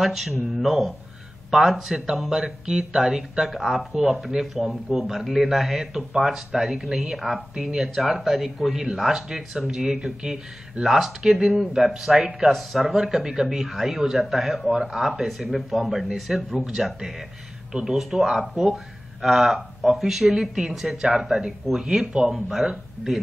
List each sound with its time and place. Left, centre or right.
0.0 s a man's voice: centre